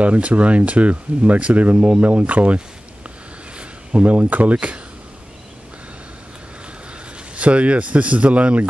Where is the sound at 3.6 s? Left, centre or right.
Right.